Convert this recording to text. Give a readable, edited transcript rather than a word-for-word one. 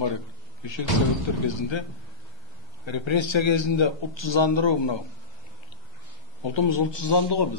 Кешегі советтер кезінде, репрессия кезінде ұлтсыздандыру, мынау ұлтымыз ұлтсызданды ғой. Біз.